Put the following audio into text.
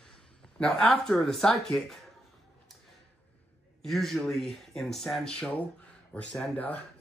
Now after the side kick, usually in Sanshou or Sanda,